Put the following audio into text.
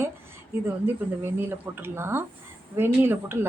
இதை வந்து இப்போ இந்த வெந்நீரில் போட்டுடலாம். வெந்நீரில் போட்டு.